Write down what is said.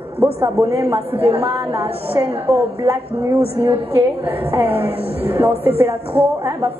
Bosabonner massivement na chaîne o Black News New K. Na osepela trop.